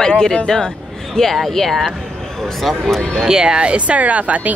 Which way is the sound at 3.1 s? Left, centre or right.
Centre.